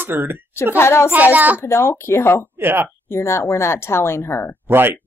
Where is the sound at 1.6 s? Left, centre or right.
Left.